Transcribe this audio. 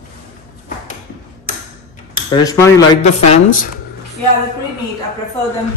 Karishma, you like the fans? Yeah, they're pretty neat. I prefer them.